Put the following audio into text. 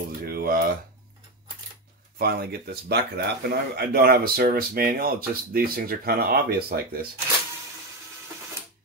To finally get this bucket up, and I don't have a service manual. It's just these things are kind of obvious like this.